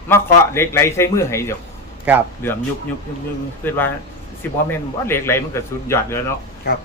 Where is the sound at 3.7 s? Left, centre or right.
Centre.